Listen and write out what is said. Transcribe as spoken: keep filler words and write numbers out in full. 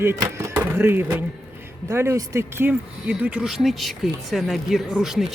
Гривень. Далі ось такі ідуть рушнички. Це набір рушничків.